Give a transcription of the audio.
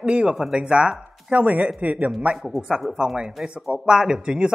Đi vào phần đánh giá, theo mình ấy thì điểm mạnh của cục sạc dự phòng này sẽ có 3 điểm chính như sau.